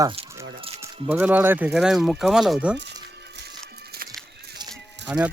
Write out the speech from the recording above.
बगलवाडा या ठिकाणी आम्ही मुक्कामाला होतो आणि आता.